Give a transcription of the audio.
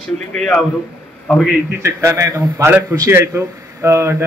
ಶಿವಲಿಂಗಯ್ಯ ಅವರಿಗೆ ಇತ್ತೀಚೆಗೆ ತಾನೇ ನಮಗೆ ಬಹಳ ಖುಷಿ ಆಯ್ತು.